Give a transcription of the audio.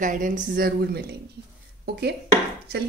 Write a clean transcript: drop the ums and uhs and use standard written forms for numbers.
Guidance ज़रूर मिलेगी। Okay, चलिए।